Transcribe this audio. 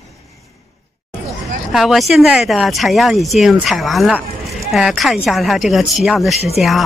我现在的采样已经采完了，看一下它这个取样的时间啊。